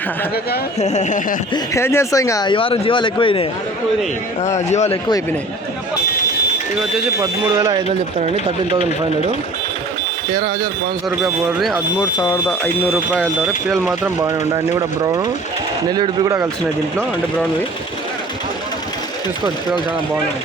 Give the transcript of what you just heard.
ఏం చేస్తాం ఇంకా, ఈ వారం జీవాలు ఎక్కువైనాయి. జీవాలు ఎక్కువ అయిపోయినాయి. ఇవి వచ్చేసి 13,500 చెప్తానండి, 13,500. 13,500 రూపాయలు బోర్రి, 13,500 రూపాయలు వెళ్తారు. పిల్లలు మాత్రం బాగానే ఉన్నాయి. అన్నీ కూడా బ్రౌన్, నెల్లి ఉడిపి కూడా కలిసినాయి దీంట్లో, అంటే బ్రౌన్వి చూసుకోవచ్చు. పిల్లలు చాలా బాగున్నాయి.